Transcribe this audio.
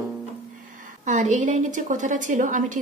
আর এই লাইনের যে কথাটা ছিল আমি ঠিক।